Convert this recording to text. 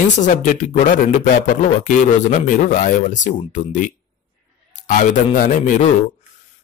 సబ్జెక్టుకి కూడా 2 పేపర్లు ఒకే రోజున మీరు రాయవలసి ఉంటుంది. ఆ విధంగానే మీరు